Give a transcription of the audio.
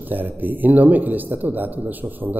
Therapy, il nome che le è stato dato dal suo fondatore.